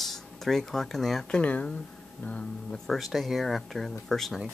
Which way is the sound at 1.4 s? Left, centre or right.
Centre.